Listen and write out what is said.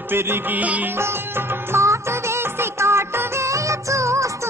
పెరిగి. మాటు వేసి కాటు వేయ చూస్తూ.